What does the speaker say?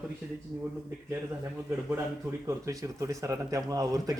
परिषदेची निवडणूक डिक्लेअर झाल्यामुळे गडबड आम्ही थोडी करतोय शिरतोडे सरांना, त्यामुळे आवडतं.